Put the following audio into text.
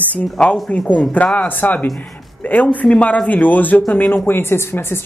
Se auto-encontrar, sabe? É um filme maravilhoso e eu também não conhecia esse filme, assisti.